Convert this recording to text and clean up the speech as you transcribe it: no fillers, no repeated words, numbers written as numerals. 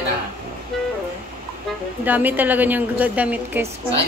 Dami talaga niyang damit, guys.